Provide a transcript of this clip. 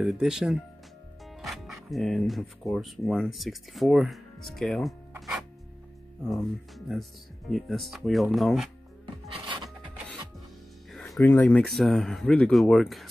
Edition, and of course 1/64 scale. As we all know, Greenlight makes really good work.